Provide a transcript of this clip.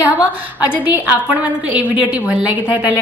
ହବ। ଆଉ ଯଦି ଆପଣମାନଙ୍କୁ ଏଇ ଭିଡ଼ିଓଟି ଭଲ ଲାଗିଥାଏ, ତାହେଲେ।